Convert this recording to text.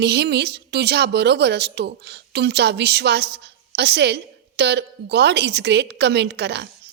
नेहमीच तुझ्या बरोबर असतो. तुमचा विश्वास असेल तर God is great comment करा.